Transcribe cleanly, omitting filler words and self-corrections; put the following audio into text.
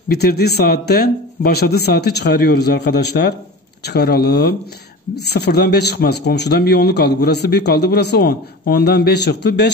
Bitirdiği saatten başladığı saati çıkarıyoruz arkadaşlar. Çıkaralım. 0'dan 5 çıkmaz. Komşudan bir onluk kaldı. Burası 1 kaldı. Burası 10. 10'dan 5 çıktı. 5.